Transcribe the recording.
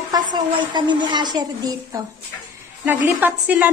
Pasaway kami ni Asher dito. Naglipat sila.